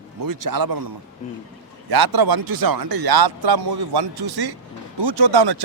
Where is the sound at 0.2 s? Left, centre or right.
Right.